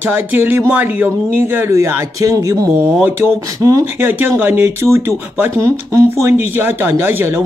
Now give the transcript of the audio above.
Thathela imali yomnikelo yathenga imoto, yathenga netsudu, bathi umfundisi yathandazela.